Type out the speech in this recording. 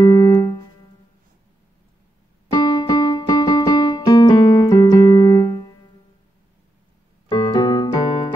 (no speech)